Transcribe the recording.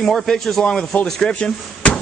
More pictures along with a full description.